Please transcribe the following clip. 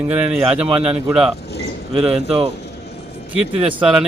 సింగరేణి యాజమాన్యానికి కూడా వీరు ఎంతో కీర్తి తెస్తారని.